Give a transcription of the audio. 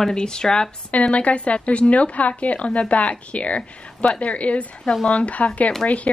One of these straps. And then, like I said, there's no pocket on the back here, but there is the long pocket right here.